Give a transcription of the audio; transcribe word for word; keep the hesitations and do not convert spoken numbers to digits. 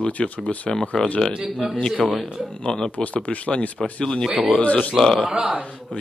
Тиртху Госвами Махараджа никого, но она просто пришла, не спросила никого, зашла в